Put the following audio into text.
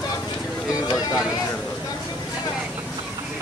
ایہہ وی ورقہ۔